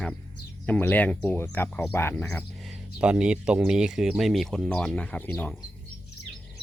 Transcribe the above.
ครับยามมื้อแลงปู่ก็กลับเข้าบ้านนะครับ ตอนนี้ตรงนี้คือไม่มีคนนอนนะครับ พี่น้อง